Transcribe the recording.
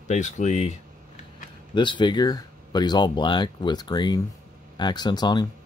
Basically this figure, but he's all black with green accents on him.